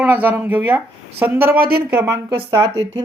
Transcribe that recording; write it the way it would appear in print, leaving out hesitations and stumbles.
जाणून घेऊया. संदर्भाधीन क्रमांक 7 येथील.